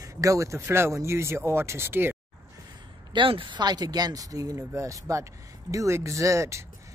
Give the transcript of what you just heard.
Go with the flow and use your oar to steer. Don't fight against the universe, but do exert.